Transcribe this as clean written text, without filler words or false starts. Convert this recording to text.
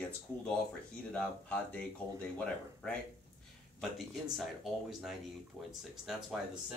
Gets cooled off or heated up, hot day, cold day, whatever, right? But the inside always 98.6. That's why the